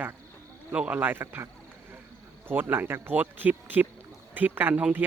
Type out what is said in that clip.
จาก โลกออนไลน์สักพัก โพสต์หลังจากโพสต์คลิปทริปการท่องเที่ยว